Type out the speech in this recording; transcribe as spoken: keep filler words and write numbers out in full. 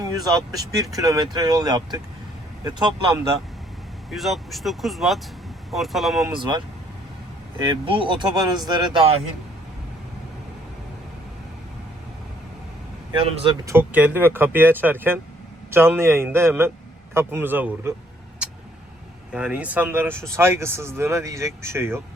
yüz altmış bir kilometre yol yaptık ve toplamda yüz altmış dokuz watt ortalamamız var. E, bu otoban hızları dahil. Yanımıza bir tok geldi ve kapıyı açarken canlı yayında hemen kapımıza vurdu. Yani insanların şu saygısızlığına diyecek bir şey yok.